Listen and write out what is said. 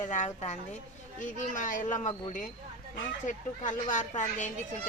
తాగుతుంది. ఇది మా ఎల్లమ్మ గుడి. చెట్టు కళ్ళు వారుతుంది. ఏంది చింత.